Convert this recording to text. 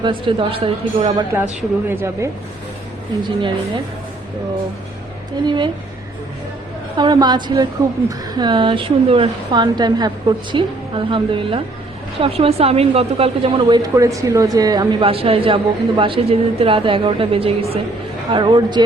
আগস্টের 10 তারিখ থেকে ওর আবার ক্লাস শুরু হয়ে যাবে ইঞ্জিনিয়ারিংয়ের। তো এনিওয়ে, আমরা মা ছেলে খুব সুন্দর fun time have করছি আলহামদুলিল্লাহ। সবসময় সামিন গতকালকে যেমন ওয়েট করেছিল যে আমি বাসায় যাব, কিন্তু বাসায় যেতে যেতে রাত 11টা বেজে গেছে। আর ওর যে